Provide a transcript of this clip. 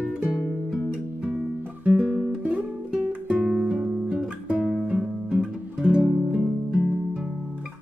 (no speech)